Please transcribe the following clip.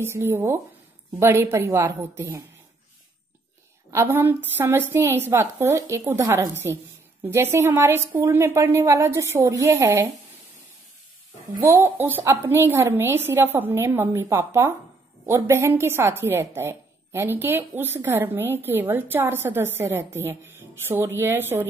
इसलिए वो बड़े परिवार होते हैं। अब हम समझते हैं इस बात को एक उदाहरण से। जैसे हमारे स्कूल में पढ़ने वाला जो शौर्य है वो उस अपने घर में सिर्फ अपने मम्मी पापा और बहन के साथ ही रहता है, यानी कि उस घर में केवल 4 सदस्य रहते हैं, शौर्य, शौर्य।